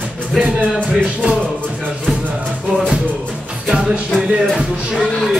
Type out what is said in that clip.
Время пришло, выхожу на охоту, сказочный лес души.